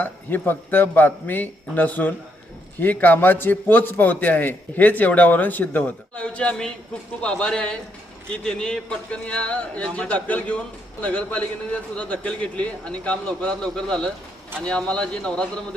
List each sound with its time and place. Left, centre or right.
0.0 s a man's voice: left